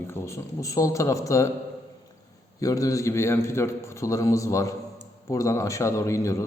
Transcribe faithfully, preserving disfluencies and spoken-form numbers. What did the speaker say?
Büyük olsun. Bu sol tarafta gördüğünüz gibi M P dört kutularımız var. Buradan aşağı doğru iniyoruz.